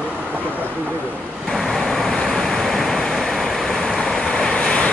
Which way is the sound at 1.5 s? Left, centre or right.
Centre.